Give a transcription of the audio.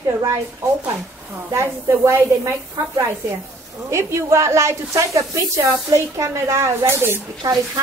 The rice open. That's the way they make puffed rice here. If you would like to take a picture, please camera ready because it's